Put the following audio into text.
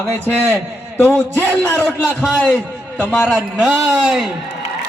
આવે છે તો હું જેલના રોટલા ખાઈશ, તમારા નહીં.